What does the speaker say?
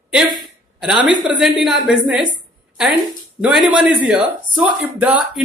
If Ram is present in our business and no anyone is here, so if the